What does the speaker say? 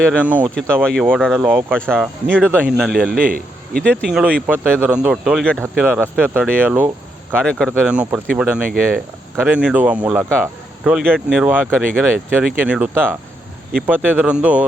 ಮಹಿಳೆಯರನ್ನು ಉಚಿತವಾಗಿ ಓಡಾಡಲು ಅವಕಾಶ ನೀಡದ ಹಿನ್ನೆಲೆಯಲ್ಲಿ ಇದೇ ತಿಂಗಳು 25ರಂದು ಟೋಲ್ಗೇಟ್ ಹತ್ತಿರ ರಸ್ತೆ ತಡೆಯಲು ಕಾರ್ಯಕರ್ತರನ್ನು ಪ್ರತಿಭಟನೆಗೆ ಕರೆ ನೀಡುವ ಮೂಲಕ ಟೋಲ್ಗೇಟ್ ನಿರ್ವಾಹಕರಿಗೆ ಎಚ್ಚರಿಕೆ ನೀಡುತ್ತಾ 25ರಂದು.